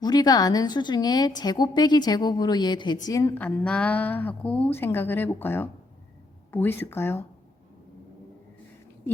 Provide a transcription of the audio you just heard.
우리가 아는 수 중에 제곱 빼기 제곱으로 얘 되진 않나 하고 생각을 해볼까요? 뭐 있을까요?